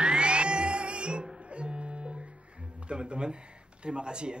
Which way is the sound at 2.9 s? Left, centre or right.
Right.